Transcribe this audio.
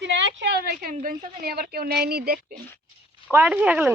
খেয়াল রাখেন দইনসা জানি আবার কেউ নেয়নি, দেখবেন। কয়টা দিয়ে গেলেন?